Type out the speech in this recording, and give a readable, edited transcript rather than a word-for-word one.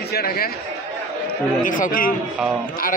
দেখছাও কি? হ্যাঁ। আর।